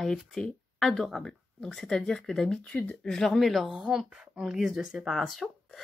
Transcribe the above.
A été adorable. Donc c'est-à-dire que d'habitude, je leur mets leur rampe en guise de séparation.